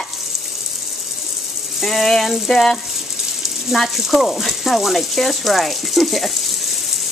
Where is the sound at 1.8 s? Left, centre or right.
Centre.